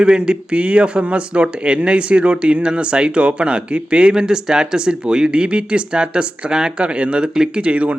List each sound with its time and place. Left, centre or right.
0.0 s speech: right